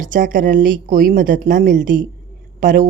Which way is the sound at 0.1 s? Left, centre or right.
Right.